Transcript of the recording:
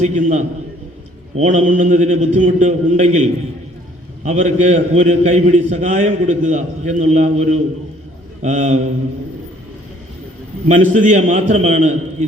ഓണമുണ്ണുന്നതിന് ബുദ്ധിമുട്ട് ഉണ്ടെങ്കിൽ അവർക്ക് ഒരു കൈപിടി സഹായം കൊടുക്കുക എന്നുള്ള ഒരു മനസ്ഥിതിയെ മാത്രമാണ്.